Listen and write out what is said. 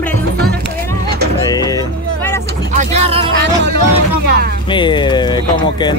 Sí. Mire, como que